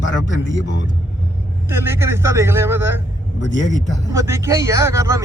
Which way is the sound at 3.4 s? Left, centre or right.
Left.